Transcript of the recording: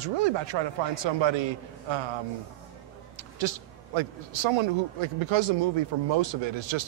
It's really about trying to find somebody, just like someone who, like, because the movie for most of it is just